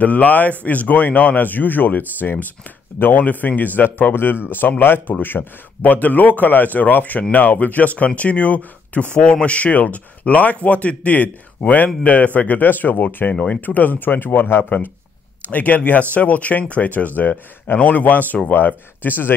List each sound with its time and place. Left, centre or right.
0.0 s speech: left